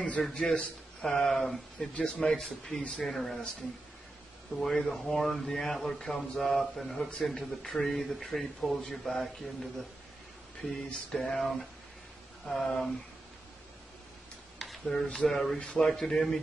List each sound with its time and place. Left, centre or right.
0.3 s a man's voice: centre
1.0 s speech: centre
1.8 s speech: centre
2.8 s a man's voice: centre
3.1 s speech: centre
4.6 s speech: centre
14.6 s a sound: centre
15.2 s speech: centre